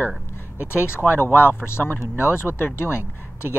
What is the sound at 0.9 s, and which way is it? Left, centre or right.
Speech, left.